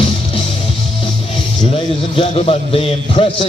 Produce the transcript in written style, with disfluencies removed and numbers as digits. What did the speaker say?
Ladies and gentlemen, the impressive